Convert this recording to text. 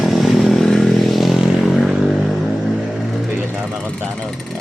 Ito yung kasama kong tanod.